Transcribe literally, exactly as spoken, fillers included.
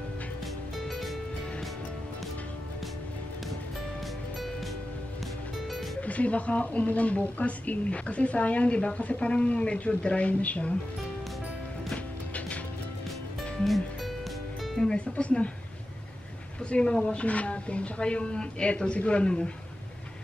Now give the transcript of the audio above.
Kasi baka umulan bukas eh. Kasi sayang, di ba? Kasi parang medyo dry na siya. Ayan. Ayan guys, tapos na. Tapos yung mga washing natin. Tsaka yung eto, siguro ano na.